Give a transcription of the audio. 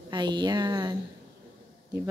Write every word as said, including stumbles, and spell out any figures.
Ayan.